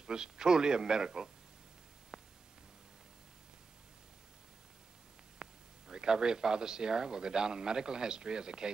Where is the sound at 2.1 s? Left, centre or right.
Centre.